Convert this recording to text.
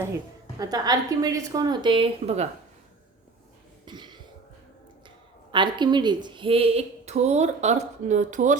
आहेत. आता आर्किमिडीज कोण होते बघा. आर्किमिडीज हे एक थोर.